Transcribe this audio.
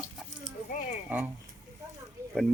อ๋อ